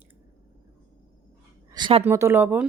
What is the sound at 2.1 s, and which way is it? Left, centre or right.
Speech, centre.